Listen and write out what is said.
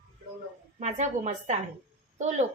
माझा गुमास्ता आहे. तो.